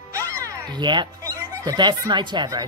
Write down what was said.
Yep, the best night ever.